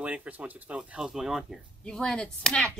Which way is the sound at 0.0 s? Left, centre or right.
Centre.